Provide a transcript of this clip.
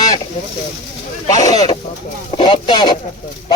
65, 70.